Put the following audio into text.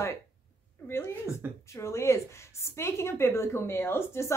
It really is, truly is. Speaking of biblical meals,